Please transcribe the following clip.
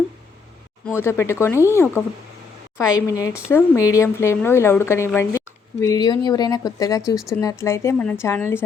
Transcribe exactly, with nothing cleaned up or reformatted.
మూత పెట్టుకొని ఒక five minutes medium ఫ్లేమ్లో ఇలా ఉడకనివ్వండి. వీడియోని ఎవరైనా కొత్తగా చూస్తున్నట్లయితే మన ఛానల్ని.